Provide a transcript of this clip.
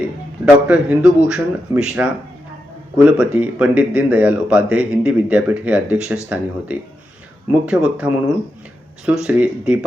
Doctor हिंदुभूषण Mishra, कुलपती, पंडित दीनदयाल उपाध्याय हिंदी विद्यापीठ हे अध्यक्षस्थानी होते. मुख्य वक्ता म्हणून सुश्री दीपा.